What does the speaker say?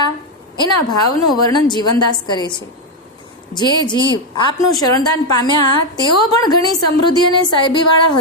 એના ભાવનું વર્ણન જીવનદાસ કરે છે. જે જીવ આપનું શરણદાન પામ્યા તેઓ પણ ઘણી સમૃદ્ધિ અને સાહેબીવાળા.